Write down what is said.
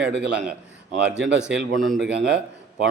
எடுக்கலாங்க. அவங்க அர்ஜென்ட்டாக சேல் பண்ணணுன்னு இருக்காங்க. பணம்.